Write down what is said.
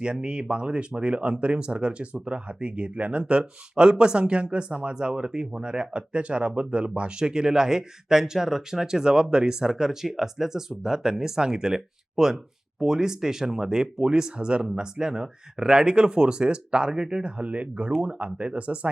यांनी बांगलादेशमधील अंतरिम सरकारचे सूत्र हाती घेतल्यानंतर अल्पसंख्याक समाजावरती होणाऱ्या अत्याचाराबद्दल भाष्य केलेलं आहे. त्यांच्या रक्षणाची जबाबदारी सरकारची असल्याचं सुद्धा त्यांनी सांगितलेलं आहे. पण पोलीस स्टेशनमध्ये पोलीस हजर नसल्यानं radical forces targeted हल्ले घडवून आणतायत असं.